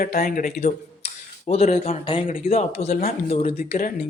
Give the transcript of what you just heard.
Time கிடைக்குதோ, ஓதுறதுக்கான time கிடைக்குதோ அப்போதெல்லாம் இந்த ஒரு திக்கரை நீங்கள்.